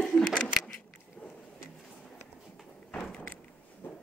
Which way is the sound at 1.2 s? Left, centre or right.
Centre.